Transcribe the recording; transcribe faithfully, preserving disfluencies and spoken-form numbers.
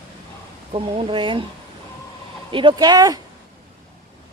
Como un rehén. ¿Y lo qué?